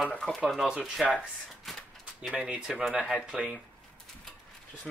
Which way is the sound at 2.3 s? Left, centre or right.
Right.